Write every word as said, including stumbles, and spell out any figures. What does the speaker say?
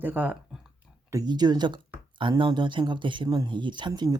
내가 또 이 주 연속 안 나온다는 생각 되시면 이 삼십육.